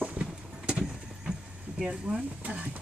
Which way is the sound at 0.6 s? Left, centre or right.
Centre.